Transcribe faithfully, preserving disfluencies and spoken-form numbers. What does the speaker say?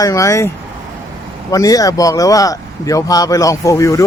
ไหม วันนี้แอบบอกเลยว่าเดี๋ยวพาไปลอง โฟร์ wheel ด้วย